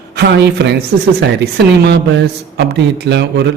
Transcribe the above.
Hi friends, this is Hari Cinema Buzz அப்டேட்டில் ஒரு